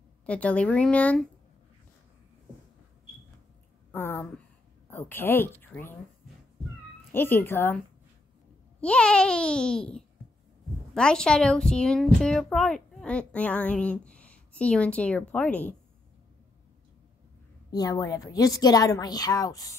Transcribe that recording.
The delivery man? Okay, Cream. He can come. Yay! Bye, Shadow. See you into your party. I mean, see you into your party. Yeah, whatever. Just get out of my house.